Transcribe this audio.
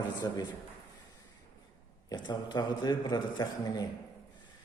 Ayrıca bir yataq otağıdır. Burada təxmini.